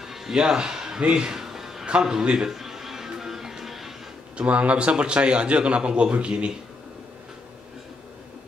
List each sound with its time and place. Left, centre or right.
0.0 s music: centre
0.4 s a man's voice: centre
1.3 s a sound: centre
1.9 s a man's voice: centre
2.5 s music: centre
4.4 s a man's voice: right